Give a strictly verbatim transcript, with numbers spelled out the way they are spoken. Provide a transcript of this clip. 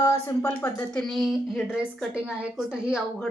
Simple पद्धतीने हे dress cutting आहे, कुठंही अवघड.